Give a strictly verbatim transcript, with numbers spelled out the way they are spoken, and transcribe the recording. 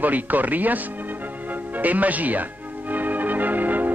Corrias e Magia.